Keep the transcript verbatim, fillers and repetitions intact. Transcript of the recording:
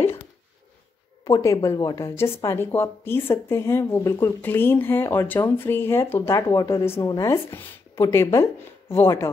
Potable water. जिस पानी को आप पी सकते हैं वो बिल्कुल क्लीन है और जर्म फ्री है, तो that water is known as potable water.